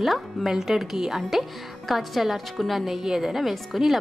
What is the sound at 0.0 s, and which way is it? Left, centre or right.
Speech, centre.